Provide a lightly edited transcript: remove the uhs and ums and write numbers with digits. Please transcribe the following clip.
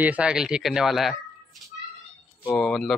ये साइकिल ठीक करने वाला है, तो मतलब।